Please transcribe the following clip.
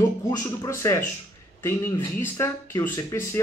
No curso do processo, tendo em vista que o CPC